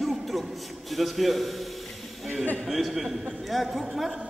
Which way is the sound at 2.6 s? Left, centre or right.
Centre.